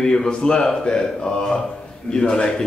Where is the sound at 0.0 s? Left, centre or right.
Centre.